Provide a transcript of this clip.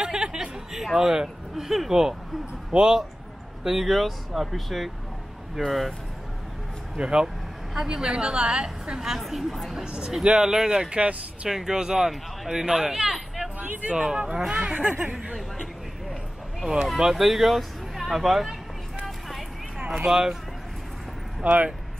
Okay, cool. Well, thank you girls. I appreciate your help. Have you learned a lot from asking this question? Yeah, I learned that cats turn girls on. I didn't know that. Yeah, no, you do that all the time. Well, but thank you girls. High five. High five. All right.